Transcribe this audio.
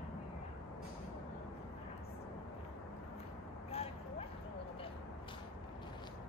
Gotta collect a little bit.